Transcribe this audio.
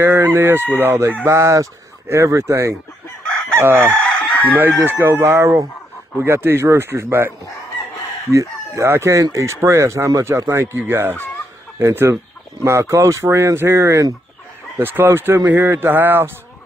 Sharing this with all the advice, everything. You made this go viral. We got these roosters back. I can't express how much I thank you guys. And to my close friends here and that's close to me here at the house.